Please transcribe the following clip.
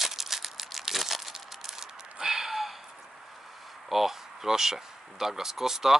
Jest. O, proszę, Douglas Costa.